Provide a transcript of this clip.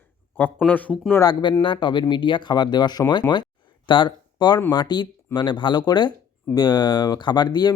কখনো শুকনো রাখবেন না টবের মিডিয়া খাবার দেওয়ার সময়। তারপর মাটি মানে ভালো করে খাবার দিয়ে।